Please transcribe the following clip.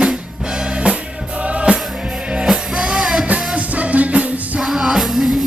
Oh, there's something inside of me.